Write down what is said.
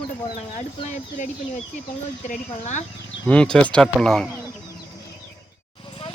மூட்டை போகிறோம் நாங்கள். அடுப்புலாம் எடுத்து ரெடி பண்ணி வச்சு பொங்கல் வச்சு ரெடி பண்ணலாம். ம், சரி, ஸ்டார்ட் பண்ணலாம் வாங்க.